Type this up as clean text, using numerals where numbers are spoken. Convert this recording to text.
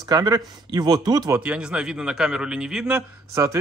Камеры. И вот тут вот, я не знаю, видно на камеру или не видно, соответственно,